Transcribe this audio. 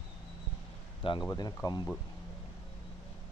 அங்கே பார்த்தீங்கன்னா கம்பு.